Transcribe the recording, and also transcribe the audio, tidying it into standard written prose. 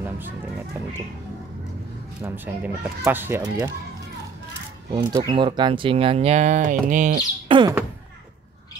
6 cm untuk 6 cm pas ya Om ya. Untuk mur kancingannya ini.